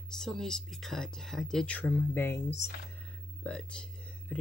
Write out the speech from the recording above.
Still needs to be cut. I did trim my bangs, but I